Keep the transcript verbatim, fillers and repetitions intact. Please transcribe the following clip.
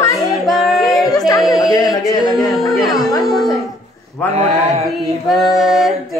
Again, again, again, again. One more time. One more time. Happy birthday.